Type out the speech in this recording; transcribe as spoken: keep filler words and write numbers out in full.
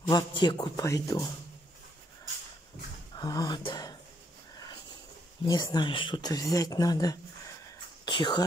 В аптеку пойду. Вот. Не знаю, что-то взять надо. Чихать.